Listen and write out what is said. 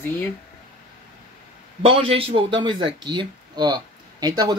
Bom, gente, voltamos aqui, ó. A gente tá rodando.